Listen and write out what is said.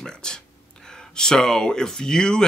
So if you